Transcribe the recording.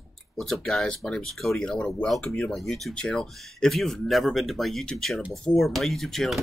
What's up, guys? My name is Cody, and I want to welcome you to my YouTube channel. If you've never been to my YouTube channel before, my YouTube channel